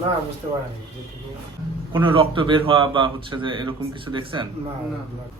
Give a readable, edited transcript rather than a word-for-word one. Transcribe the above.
না, বুঝতে পারিনি যেটুকু। কোনো রক্ত বের হওয়া বা হচ্ছে যে এরকম কিছু দেখছেন? না।